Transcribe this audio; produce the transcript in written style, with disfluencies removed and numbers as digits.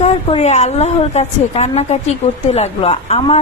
করে আল্লাহর কাছে কান্নাকাটি করতে লাগলো। আমার।